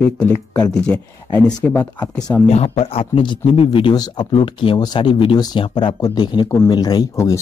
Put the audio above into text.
पे क्लिक कर दीजिए। एंड इसके बाद आपके सामने यहाँ पर आपने जितनी भी वीडियोस अपलोड किए हैं वो सारी वीडियोस यहाँ पर आपको देखने को मिल रही होगी।